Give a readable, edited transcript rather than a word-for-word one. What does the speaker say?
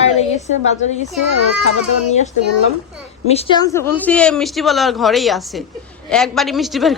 বাইরে গেছে, বাজারে গেছে, ও খাবার দাবার নিয়ে আসতে বললাম। মিষ্টি আনছে বলছি, মিষ্টি বলে আর ঘরেই আছে, একবারই মিষ্টি বের।